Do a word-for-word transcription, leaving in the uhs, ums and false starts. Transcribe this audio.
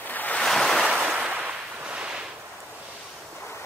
(no speech)